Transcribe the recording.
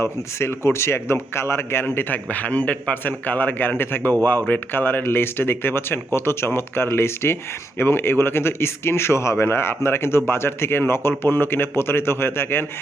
Sell করছি, একদম colour guarantee থাকবে, 100% কালার গ্যারান্টি থাকবে। ওয়াও, রেড কালারের লেসটি দেখতে পাচ্ছেন, কত চমৎকার লেসটি। এবং এগুলো কিন্তু স্ক্রিন শো হবে না। আপনারা কিন্তু বাজার থেকে নকল পণ্য কিনে প্রতারিত হয়ে থাকেন।